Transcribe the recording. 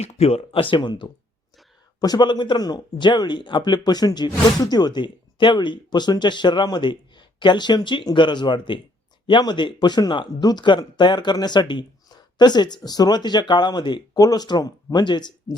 Fever असे म्हणतो. पशुपालक मित्रांनो, ज्यावेळी आपले पशूंची प्रसूती होते त्यावेळी पशूंच्या शरीरामध्ये कॅल्शियमची गरज वाढते. यामध्ये पशूंना दूध तयार करण्यासाठी तसेच सुरुवातीच्या काळामध्ये कोलोस्ट्रॉम म्हणजेच.